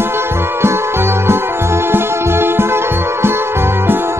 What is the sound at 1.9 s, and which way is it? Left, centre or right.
Music, right.